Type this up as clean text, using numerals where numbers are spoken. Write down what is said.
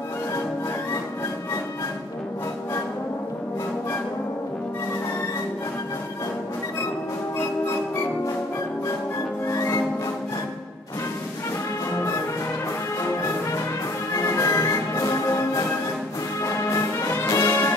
(no speech)